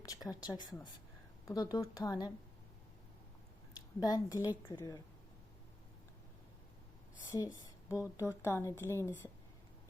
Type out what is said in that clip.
Çıkartacaksınız. Burada 4 tane ben dilek görüyorum. Siz bu 4 tane dileğinizi